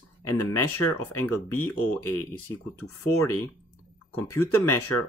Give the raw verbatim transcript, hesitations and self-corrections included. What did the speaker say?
and the measure of angle B O A is equal to forty, compute the measure